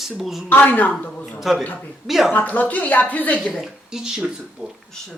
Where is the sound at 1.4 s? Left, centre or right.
Centre.